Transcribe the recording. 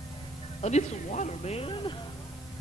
I need some water, man.